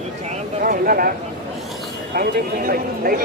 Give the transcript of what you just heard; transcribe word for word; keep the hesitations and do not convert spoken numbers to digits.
ఉండాలా?